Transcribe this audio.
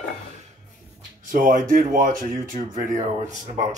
So I did watch a YouTube video. It's about